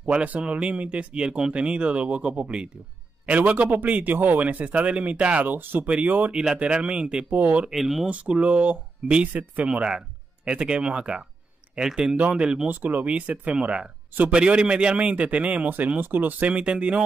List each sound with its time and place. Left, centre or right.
0.1 s a man's voice: right
5.5 s a man's voice: right
6.3 s speech: centre
7.2 s a man's voice: right
7.7 s speech: centre
8.1 s speech: right
9.8 s speech: centre
12.6 s speech: right
16.0 s speech: right